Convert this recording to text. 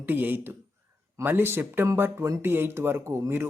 28, మళ్ళీ సెప్టెంబర్ 28 వరకు మీరు.